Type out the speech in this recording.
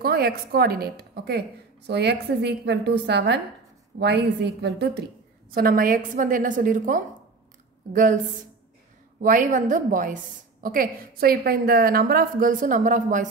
X coordinate. Okay, so x is equal to 7, y is equal to 3. So நம்ம x வந்து என்ன சொல்லியிருக்கோம்? Girls, y வந்து boys. Okay, so இப்போ இந்த number of கேர்ள்ஸும் number of boys.